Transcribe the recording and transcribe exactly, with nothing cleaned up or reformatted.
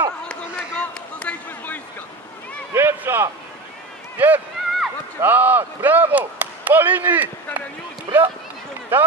Zachodzonego, to zejdźmy z boiska. Pierwsza! Pierwsza! Tak, brawo! Po linii! Damian, już, już. Bra- Tak.